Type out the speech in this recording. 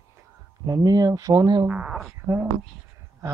Mummy है, phone है वो। हाँ।